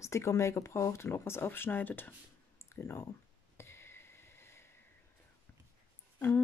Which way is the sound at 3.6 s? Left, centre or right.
Left.